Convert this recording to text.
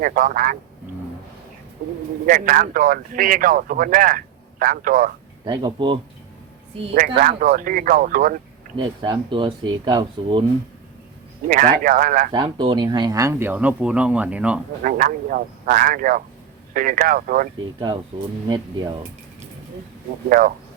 นี่สองหาง อืม เลขสามตัว490เนี่ยสามตัว ใส่กับปู เลขสามตัว490 เลขสามตัว490 มีหางเดียวนั่นแหละ สามตัวนี่ให้หางเดียวเนาะปูเนาะงวดนี้เนาะ หางเดียวหางเดียว490 490เม็ดเดียว เดียว